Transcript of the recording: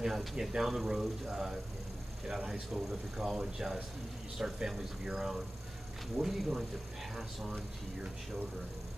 Down the road, you get out of high school, go through college, you start families of your own. What are you going to pass on to your children?